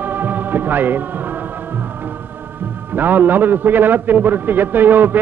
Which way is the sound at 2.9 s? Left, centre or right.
Right.